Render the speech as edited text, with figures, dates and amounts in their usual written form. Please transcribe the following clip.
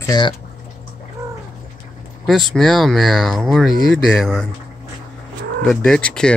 Cat. Miss Meow Meow, what are you doing? The ditch cat.